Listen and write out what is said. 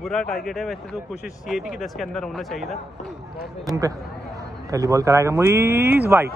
बुरा टारगेट है वैसे तो, कोशिश ये थी कि 10 के अंदर होना चाहिए था। पे पहली बॉल कराएगा मुईज़, वाइड।